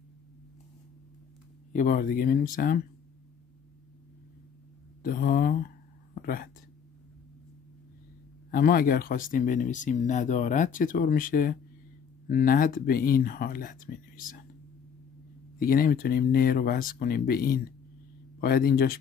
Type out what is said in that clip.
یه بار دیگه می نویسم دارد. اما اگر خواستیم بنویسیم ندارد چطور می‌شه؟ ند به این حالت می نویسن. دیگه نمی‌تونیم ن رو وصل کنیم به این، باید اینجاش.